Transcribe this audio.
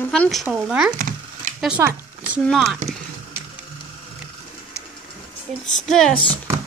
Controller. Guess what? It's not. It's this.